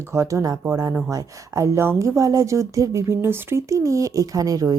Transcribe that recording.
ঘটনা পড়ানো হয়। আর লঙ্গেওয়ালা যুদ্ধের বিভিন্ন স্মৃতি নিয়ে এখানে রয়েছে।